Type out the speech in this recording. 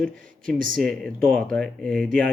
Kimisi doğada, diğer.